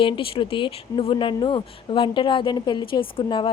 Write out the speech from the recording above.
ఏంటి శృతి, నువ్వు నన్ను వంట రాదని పెళ్లి చేసుకున్నావా?